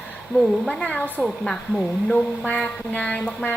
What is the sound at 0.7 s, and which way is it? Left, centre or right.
Speech, centre.